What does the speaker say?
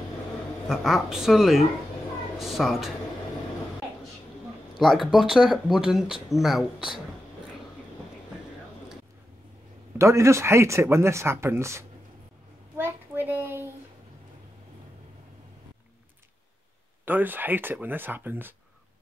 The absolute sod. Like butter wouldn't melt. Don't you just hate it when this happens? Wet Willy. Don't you just hate it when this happens?